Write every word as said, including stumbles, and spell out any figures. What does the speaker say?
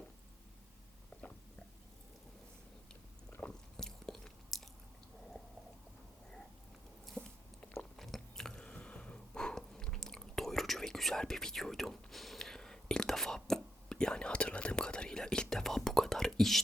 Doyurucu ve güzel bir videoydu. İlk defa, yani hatırladığım kadarıyla ilk defa bu kadar iç.